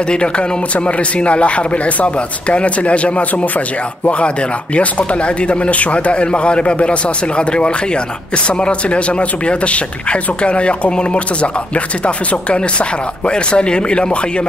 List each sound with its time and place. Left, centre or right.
0.1 s speech: left
4.7 s speech: left